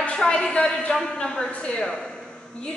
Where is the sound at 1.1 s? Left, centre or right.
Left.